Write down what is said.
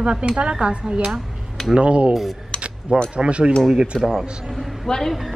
Va a pintar la casa, yeah? No. Watch, I'm going to show you when we get to the house. What if?